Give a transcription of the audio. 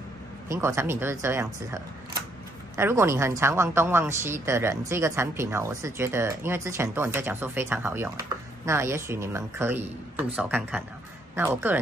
苹果产品都是这样子的。那如果你很常忘东忘西的人，这个产品哦，我是觉得，因为之前很多人在讲说非常好用，那也许你们可以入手看看啊。那我个人。